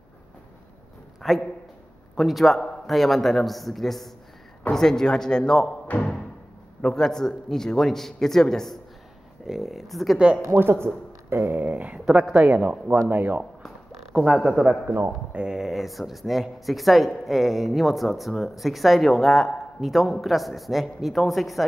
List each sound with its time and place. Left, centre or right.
1.2 s a man's voice: centre; by 6.1 s left
6.8 s a man's voice: centre
10.1 s speech: centre
10.4 s speech: right; by 12.7 s centre
13.1 s speech: right
14.3 s speech: centre
15.3 s speech: centre